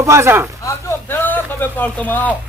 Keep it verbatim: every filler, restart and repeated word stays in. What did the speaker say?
પાછા. આવજો, અમથેડા ખબર પાડતો આવો.